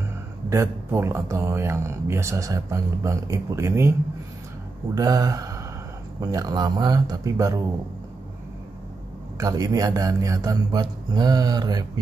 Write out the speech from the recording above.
Deadpool atau yang biasa saya panggil Bang Ipul ini udah punya lama, tapi baru kali ini ada niatan buat nge-review.